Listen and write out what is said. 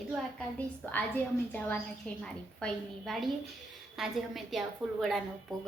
દ્વારકાધીશ. તો આજે અમે જવાના છે મારી ફઈની વાડીએ. આજે અમે ત્યાં ફૂલવડાનો પ્રોગ્રામ.